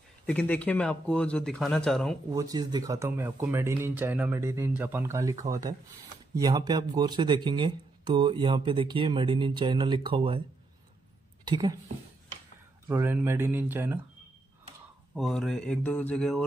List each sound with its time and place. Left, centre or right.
0.3 s speech: centre
2.3 s speech: centre
11.4 s a woman's voice: centre
12.8 s speech: centre
15.1 s speech: centre